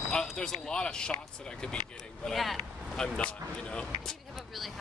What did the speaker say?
There's a lot of shots that I could be getting, but I'm not, you know? You have a really